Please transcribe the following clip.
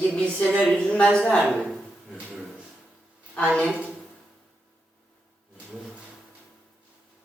Bilseler üzülmezler mi? Üzülür. Anne. Üzülür.